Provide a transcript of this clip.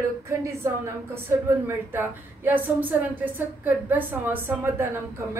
खंडीत जावन आमकां सडवण मेळटा. ह्या संवसारांतले सकट बेसांवां समाधान आमकां.